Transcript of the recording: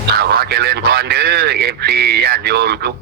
ขอเจริญพรเด้อ เอฟซี ญาติโยมทุก